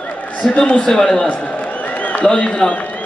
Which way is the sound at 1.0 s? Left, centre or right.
Left.